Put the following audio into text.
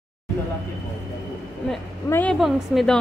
My bounce me down.